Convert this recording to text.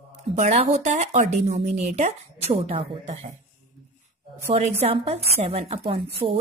बड़ा होता है और डिनोमिनेटर छोटा होता है। For example 7/4।